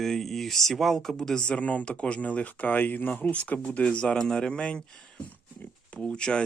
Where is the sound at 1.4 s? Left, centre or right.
Centre.